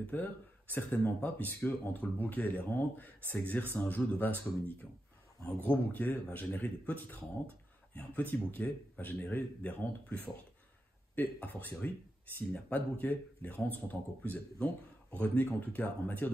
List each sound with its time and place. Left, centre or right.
0.0 s speech: left
5.6 s speech: left
11.4 s speech: left
14.6 s speech: left